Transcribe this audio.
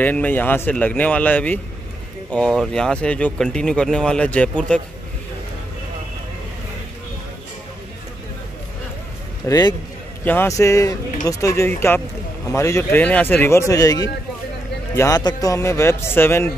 Train में यहाँ से लगने वाला है अभी, और यहाँ से जो कंटिन्यू करने वाला है जयपुर तक। रेक यहाँ से दोस्तों जो कि आप हमारी जो ट्रेन है यहाँ से रिवर्स हो जाएगी। यहाँ तक तो हमें वेब 7।